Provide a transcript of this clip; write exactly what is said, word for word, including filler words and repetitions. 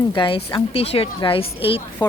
Guys, ang t-shirt guys, eight for.